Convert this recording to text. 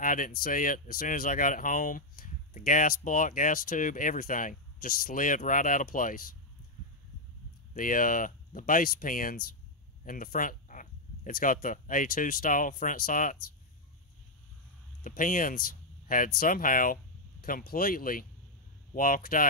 I didn't see it. As soon as I got it home, the gas block, gas tube, everything just slid right out of place. The base pins in the front, it's got the A2 style front sights. The pins had somehow completely walked out.